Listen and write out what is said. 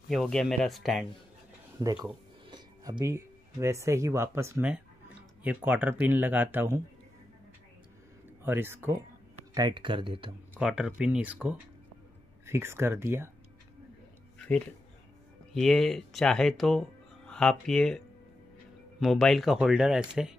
ये हो गया मेरा स्टैंड। देखो अभी वैसे ही वापस मैं ये क्वार्टर पिन लगाता हूँ और इसको टाइट कर देता हूँ। क्वार्टर पिन इसको फिक्स कर दिया। फिर ये चाहे तो आप ये मोबाइल का होल्डर ऐसे।